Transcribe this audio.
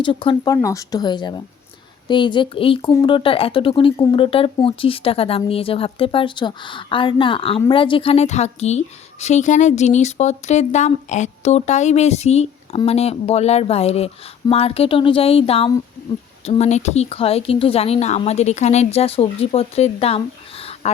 কিছুক্ষণ পর নষ্ট হয়ে যাবে। তো এই যে এই কুমড়োটার, এতটুকুনি কুমড়োটার 25 টাকা দাম নিয়েছে, ভাবতে পারছো? আর না, আমরা যেখানে থাকি সেইখানে জিনিসপত্রের দাম এতটাই বেশি, মানে বলার বাইরে। মার্কেট অনুযায়ী দাম মানে ঠিক হয়, কিন্তু জানি না আমাদের এখানের যা সবজিপত্রের দাম। আর।